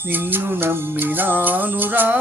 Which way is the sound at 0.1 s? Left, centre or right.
Right.